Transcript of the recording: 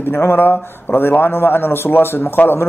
ابن عمر رضي الله عنهما أن رسول الله صلى الله عليه وسلم قال.